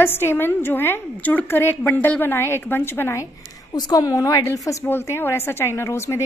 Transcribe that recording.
स्टेमन जो है जुड़कर एक बंडल बनाए, एक बंच बनाए, उसको मोनोएडल्फस बोलते हैं, और ऐसा चाइना रोज में।